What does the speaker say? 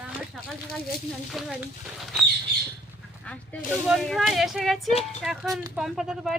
আমরা সকাল সকাল গেছি মানুষের বাড়ি আসতে। তো বন্ধুরা, এসে গেছি এখন পম্পাদের বাড়ি।